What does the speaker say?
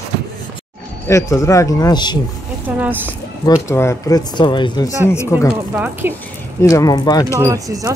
Eto, dragi naši. Eto nas. Gotova je predstava iz Lisinskoga. Da, idemo baki. Idemo baki. Novac je.